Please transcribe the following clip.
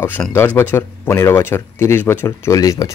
Option 10 বছর, 15 বছর, 30 বছর, 40 বছর।